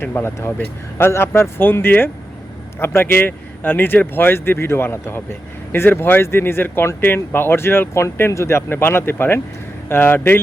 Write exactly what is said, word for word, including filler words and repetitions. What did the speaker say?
বানাতে হবে। আর আপনার ফোন দিয়ে আপনাকে নিজের ভয়েস দিয়ে ভিডিও বানাতে হবে। নিজের ভয়েস দিয়ে নিজের কন্টেন্ট বা অরিজিনাল কন্টেন্ট যদি আপনি বানাতে পারেন ডেইলি।